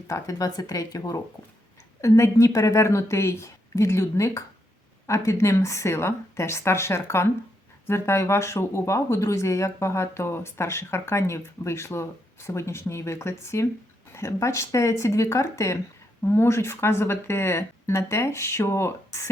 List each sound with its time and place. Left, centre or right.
0.1 s speech: left
2.0 s speech: left